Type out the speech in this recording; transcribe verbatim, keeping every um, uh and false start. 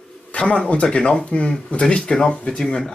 Kann man unter genormten, unter nicht genormten Bedingungen